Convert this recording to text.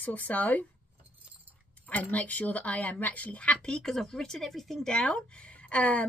Or so, and make sure that I am actually happy because I've written everything down.